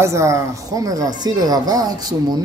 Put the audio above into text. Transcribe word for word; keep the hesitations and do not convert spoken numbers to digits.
אז החומר ה sealer, ה wax, הוא מונע.